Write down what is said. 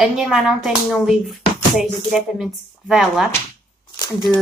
A minha irmã não tem nenhum livro que seja diretamente dela, de